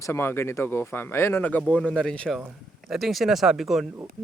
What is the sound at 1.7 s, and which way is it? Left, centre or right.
Speech, centre.